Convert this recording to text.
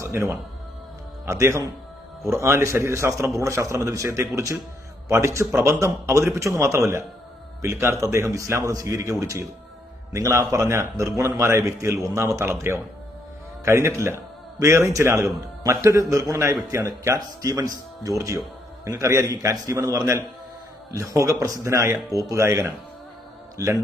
ശാസ്ത്രജ്ഞനുമാണ്. അദ്ദേഹം ഖുർആനിലെ ശരീരശാസ്ത്രം, ഭ്രൂണശാസ്ത്രം എന്ന വിഷയത്തെക്കുറിച്ച് പഠിച്ച് പ്രബന്ധം അവതരിപ്പിച്ചെന്ന് മാത്രമല്ല, പിൽക്കാലത്ത് അദ്ദേഹം ഇസ്ലാം മതം സ്വീകരിക്കുക കൂടി ചെയ്തു. നിങ്ങൾ ആ പറഞ്ഞ നിർഗുണന്മാരായ വ്യക്തികളിൽ ഒന്നാമത്തെ ആൾ അദ്ദേഹമാണ്. കഴിഞ്ഞിട്ടില്ല, വേറെയും ചില ആളുകളുണ്ട്. മറ്റൊരു നിർഗുണനായ വ്യക്തിയാണ് കാറ്റ് സ്റ്റീവൻസ് ജോർജിയോ. നിങ്ങൾക്കറിയായിരിക്കും, കാറ്റ് സ്റ്റീവൻ എന്ന് പറഞ്ഞാൽ ലോകപ്രസിദ്ധനായ പോപ്പ് ഗായകനാണ്. ലണ്ടൻ.